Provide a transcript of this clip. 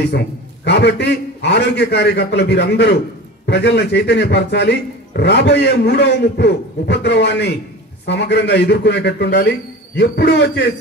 కాబట్టి ఆరోగ్య కార్యకర్తలు మీరందరూ ప్రజలను చైతన్యపరచాలి. రాబోయే మూడవ ముప్పు ఉపద్రవాన్ని సమగ్రంగా ఎదుర్కొనేటట్టుండాలి. ఎప్పుడు వచ్చే